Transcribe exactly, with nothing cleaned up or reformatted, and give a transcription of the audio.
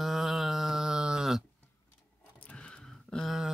Uh, uh.